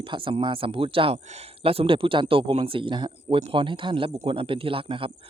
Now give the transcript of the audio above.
พระสัมมาสัมพุทธเจ้า และสมเด็จพระจารย์โตพรหมรังสีนะฮะอวยพรให้ท่านและบุคคลอันเป็นที่รักนะครับ